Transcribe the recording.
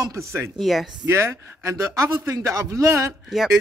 1%. Yes. Yeah. And the other thing that I've learned